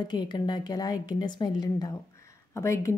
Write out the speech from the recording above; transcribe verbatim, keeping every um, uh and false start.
Cake ഉണ്ടാക്കിയാൽ ആ എഗ്ഗിന്റെ സ്മെല്ലുണ്ടാവും. അപ്പോൾ എഗ്ഗിന്റെ